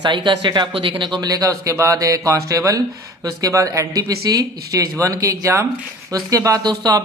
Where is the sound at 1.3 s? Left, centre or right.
Right.